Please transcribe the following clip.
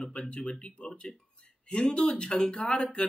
पंचवटी पहुंचे। हिंदू झंकार कर।